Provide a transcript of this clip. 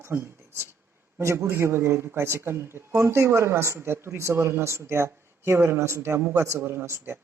फोडणी द्यायची, म्हणजे गुडघे वगैरे दुखायचे कमी होते. कोणतंही वरण असू द्या, तुरीचं वरण असू द्या, हे वरण असू द्या, मुगाचं वरण असू द्या.